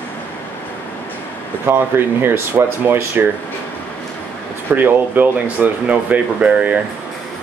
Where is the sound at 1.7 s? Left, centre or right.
Right.